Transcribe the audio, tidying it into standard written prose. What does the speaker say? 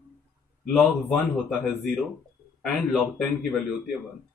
Log 1 होता है 0 and log 10 की वैल्यू होती है 1।